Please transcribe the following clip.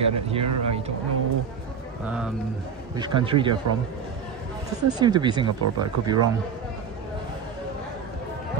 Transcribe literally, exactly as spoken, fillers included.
Gathered here. I don't know um, which country they're from. It doesn't seem to be Singapore, but I could be wrong.